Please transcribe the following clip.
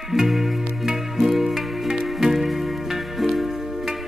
(no speech)